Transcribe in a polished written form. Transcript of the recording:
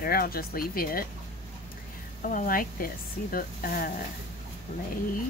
I'll just leave it. Oh, I like this. See the lace.